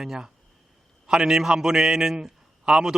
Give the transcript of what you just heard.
하느님 한 분 외에는 아무도.